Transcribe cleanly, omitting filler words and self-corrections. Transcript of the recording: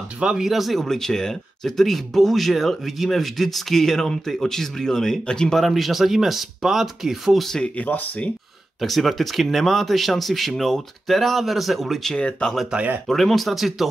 Dva výrazy obličeje, ze kterých bohužel vidíme vždycky jenom ty oči s brýlemi, a tím pádem, když nasadíme zpátky fousy i vlasy, tak si prakticky nemáte šanci všimnout, která verze obličeje tahle ta je. Pro demonstraci toho,